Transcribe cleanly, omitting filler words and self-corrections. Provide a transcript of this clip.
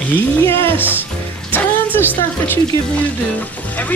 Yes. Tons of stuff that you give me to do.